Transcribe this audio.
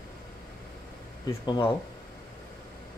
Puść pomału.